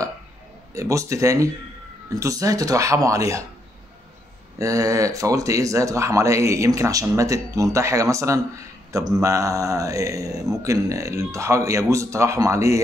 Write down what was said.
بوست تاني، انتوا إزاي تترحموا عليها؟ فقلت إيه إزاي اترحم عليها؟ إيه يمكن عشان ماتت منتحرة مثلا. طب ما ممكن الانتحار يجوز الترحم عليه.